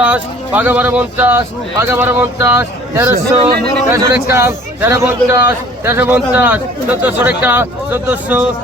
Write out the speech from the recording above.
পাকা 1250, পাকা 1250, 1300, 1300 টাকা, 1350, 1350, 1400 টাকা, 1400।